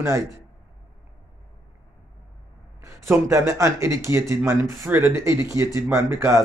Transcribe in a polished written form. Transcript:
Unite. Sometimes the uneducated man afraid of the educated man because